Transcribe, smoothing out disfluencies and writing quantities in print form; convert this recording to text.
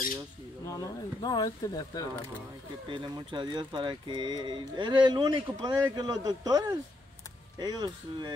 Dios. Y No, él tiene hasta el rato. Hay que pedirle mucho a Dios para que... Él es el único, ponerle que los doctores, ellos...